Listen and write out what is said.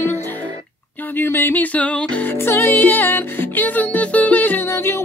God, you make me so tired. Isn't this the vision that you